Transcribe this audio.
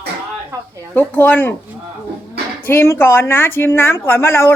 ทุกคน ชิมก่อนนะ ชิมน้ำก่อนว่าเรา